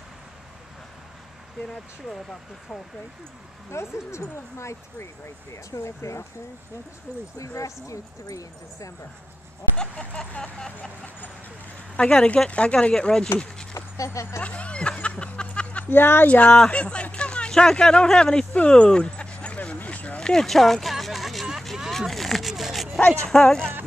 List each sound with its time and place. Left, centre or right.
3.7 s speech: left
5.5 s speech: left
7.3 s speech: left
9.8 s vehicle: centre
12.0 s speech: centre
12.9 s speech: centre
13.7 s a sound: left
14.4 s music: left
15.9 s a woman's voice: left
16.3 s speech: left
16.7 s a sound: left
20.2 s a sound: centre
23.2 s speech: centre